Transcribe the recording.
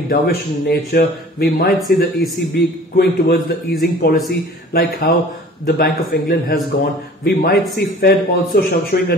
Dovish in nature. We might see the ECB going towards the easing policy like how the Bank of England has gone. We might see Fed also showing a